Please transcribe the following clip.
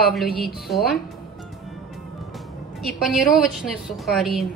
Добавлю яйцо и панировочные сухари.